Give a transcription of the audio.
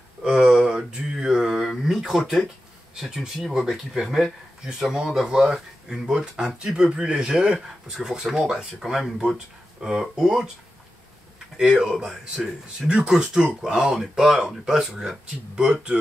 Du Microtech. C'est une fibre qui permet justement d'avoir une botte un petit peu plus légère, parce que forcément c'est quand même une botte haute. Et c'est du costaud, quoi, hein. On n'est pas sur la petite botte.